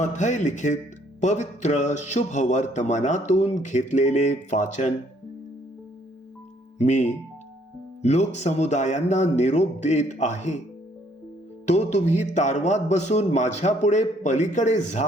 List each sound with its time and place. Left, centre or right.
0.0 s speech: left
6.7 s speech: left
11.6 s speech: left